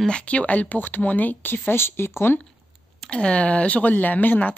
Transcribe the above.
نحكيو على ال porte-monnaie كيفاش يكون شغل.